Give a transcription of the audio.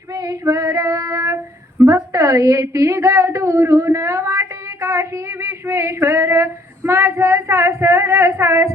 विश्वेश्वर. भक्त येती ग दुरून वाटे काशी विश्वेश्वर. माझ सासर.